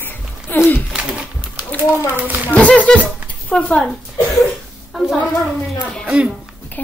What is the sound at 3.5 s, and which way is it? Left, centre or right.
Speech, centre.